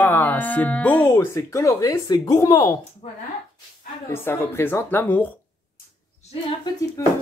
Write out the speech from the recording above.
Ah, c'est beau, c'est coloré, c'est gourmand. Voilà. Alors, et ça représente l'amour. J'ai un petit peu.